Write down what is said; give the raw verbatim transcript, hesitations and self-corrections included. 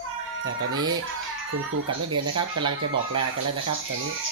แต่ตอนนี้คุณครูกับนักเรียนนะครับกำลังจะบอกลากันแล้วนะครับ ตอนนี้